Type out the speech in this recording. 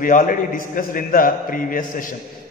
We already discussed in the previous session.